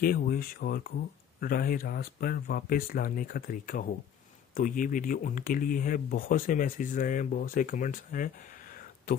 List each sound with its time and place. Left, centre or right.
0.0 s speech: left